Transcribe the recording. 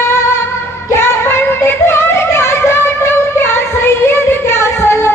क्या पंडित और क्या जाटव, क्या सैयद क्या।